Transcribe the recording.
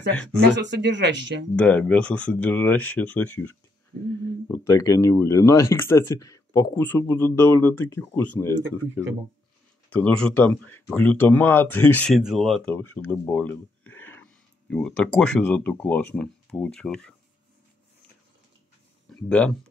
Мясосодержащие. Да, мясосодержащие сосиски. Вот так они выглядят. Но они, кстати, по вкусу будут довольно-таки вкусные, я тебе скажу. Потому что там глютамат и все дела, там все добавлено. Вот. А кофе зато классно получился. Да.